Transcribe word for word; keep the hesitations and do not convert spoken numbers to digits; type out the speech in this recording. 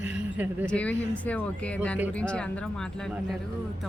జీవహింసే okay, దాని గురించి అందరూ మాట్లాడుతున్నారు.